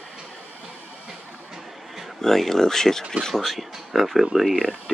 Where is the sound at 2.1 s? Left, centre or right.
Centre.